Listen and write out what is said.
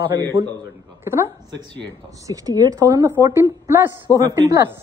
बिल्कुल। कितना? 68,000। 68,000 में 14 प्लस, वो 15 प्लस।